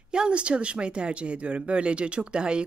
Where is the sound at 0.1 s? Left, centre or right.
Right.